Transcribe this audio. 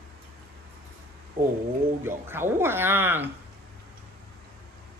Ồ, giòn khấu ha.